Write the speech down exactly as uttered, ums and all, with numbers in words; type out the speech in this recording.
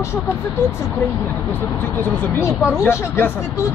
Порушує Конституцію України. Конституцію то зрозуміло. Ні, порушує Я- я сам- Конституцію.